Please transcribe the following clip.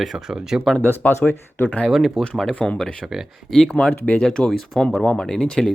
શકશો. જે પણ 10 પાસ હોય તો ડ્રાઈવરની પોસ્ટ માટે ફોર્મ ભરી શકે. 1 માર્ચ 2024 ફોર્મ ભરવા માટેની છેલ્લી.